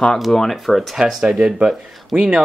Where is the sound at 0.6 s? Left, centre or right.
Centre.